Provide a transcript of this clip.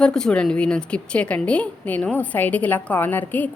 వరకు చూడండి, వీడియోని స్కిప్ చేయకండి. నేను సైడ్కి ఇలా కార్నర్కి.